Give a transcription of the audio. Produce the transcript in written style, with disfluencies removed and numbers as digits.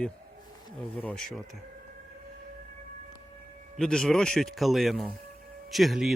Вирощувати. Люди ж вирощують калину чи глід.